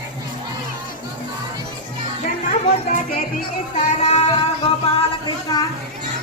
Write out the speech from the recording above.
వెన్న ముద్ద చేతికిస్తారా గోపాలకృష్ణ.